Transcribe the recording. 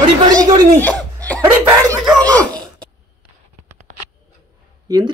എടി പേടിപ്പിക്കോടി നീ, എടി പേടിപ്പിക്കോ. എന്ത്?